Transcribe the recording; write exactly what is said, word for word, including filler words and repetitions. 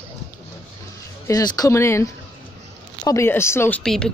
This is coming in, probably at a slow speed.